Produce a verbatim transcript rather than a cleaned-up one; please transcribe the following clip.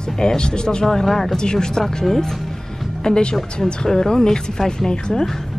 S, dus dat is wel raar dat hij zo strak zit. En deze ook twintig euro, negentien vijfennegentig.